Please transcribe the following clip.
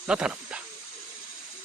나타납니다.